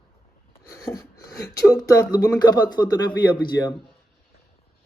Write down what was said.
Çok tatlı. Bunun kapak fotoğrafı yapacağım.